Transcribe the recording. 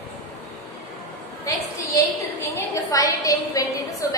Next 8 இருக்குங்க. இங்க 5 10 20 இருக்கு. ஸோ.